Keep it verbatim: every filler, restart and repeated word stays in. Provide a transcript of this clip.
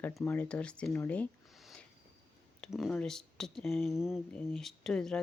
Cut ಮಾಡಿ ತೋರಿಸ್ತೀನಿ ನೋಡಿ. ತುಂಬ ನೋಡಿ ಎಷ್ಟು ಎಷ್ಟು ಇದ್ರಾಗ.